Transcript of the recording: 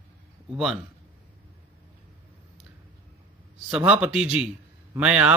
1। सभापति जी, मैं।